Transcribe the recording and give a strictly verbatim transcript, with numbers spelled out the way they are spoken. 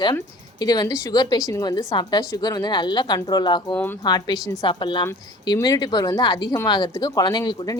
இது வந்து சுகர் பேஷண்ட்டுக்கு வந்து சாப்பிட்டா சுகர் வந்து நல்லா கண்ட்ரோல் ஆகும். ஹார்ட் பேஷண்ட் சாப்பிட்லாம். இம்யூனிட்டி பவர் வந்து அதிகமாகிறதுக்கு குழந்தைங்களுக்கு கூட.